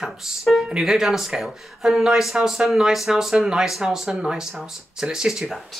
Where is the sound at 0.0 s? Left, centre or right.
Centre.